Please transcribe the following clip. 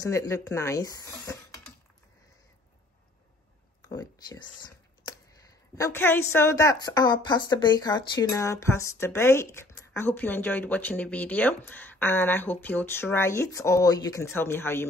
Doesn't it look nice? Gorgeous. Okay, so that's our pasta bake, our tuna pasta bake. I hope you enjoyed watching the video, and I hope you'll try it, or you can tell me how you